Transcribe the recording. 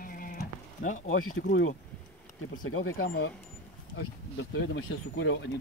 Na, o aš iš tikrųjų, kaip ir sakiau, kai kam, aš bestovėdamas čia sukūriau.